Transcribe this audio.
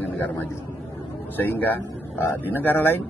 Negara maju. Sehingga di negara lain.